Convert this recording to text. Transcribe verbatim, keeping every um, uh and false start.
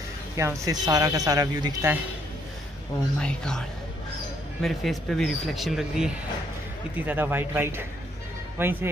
यहाँ से सारा का सारा व्यू दिखता है। ओह my God, मेरे फेस पे भी रिफ्लेक्शन लग रही है, इतनी ज़्यादा वाइट वाइट। वहीं से।